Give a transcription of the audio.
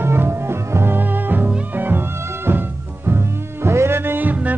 Late in the evening.